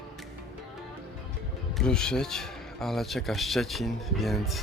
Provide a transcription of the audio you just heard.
Ruszyć, ale czeka Szczecin, więc.